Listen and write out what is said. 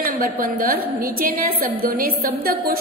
Number 15, નીચેના શબ્દોને શબ્દકોશ.